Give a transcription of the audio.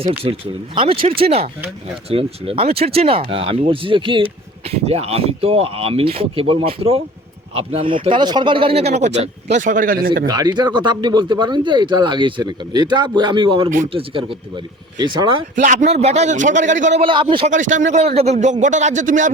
ছেড়। আমি ছিড়ছি না। হ্যাঁ, ছিলেন ছিলেন। আমি ছিড়ছি না। হ্যাঁ, আমি বলছি যে কি যে আমি তো কেবলমাত্র আপনার মতো। তাহলে সরকারি গাড়ি নিয়ে কেন করছেন? তাহলে সরকারি গাড়ি নিয়ে কেন? গাড়িটার কথা আপনি বলতে পারেন যে এটা লাগিয়েছেন কেন, এটা আমি আমার ভুলটা স্বীকার করতে পারি। এছাড়া তাহলে আপনার বেটা সরকারি গাড়ি করে বলে আপনি সরকারি স্ট্যাম্প নিয়ে করে গোটা রাজ্যে তুমি।